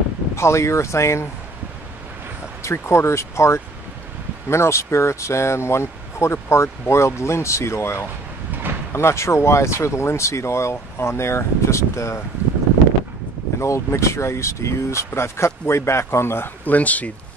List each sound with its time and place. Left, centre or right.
0.4 s speech: left
2.6 s speech: left
13.6 s speech: left
16.6 s speech: left